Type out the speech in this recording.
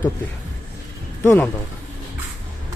ってどうなんだろう。